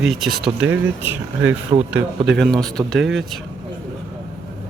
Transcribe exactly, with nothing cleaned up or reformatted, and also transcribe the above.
Віті сто дев'ять, грейпфрути по дев'яносто дев'ять.